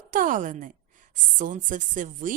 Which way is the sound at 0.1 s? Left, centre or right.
Right.